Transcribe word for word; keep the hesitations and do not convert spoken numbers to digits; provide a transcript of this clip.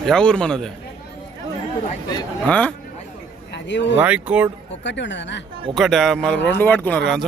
Yeah ఊరు మనది? ఆ? అది రాయ్కోడ్. ఒక్కటి ఉండదనా? ఒకటే. మరి రెండు పట్టుకున్నారు కదా.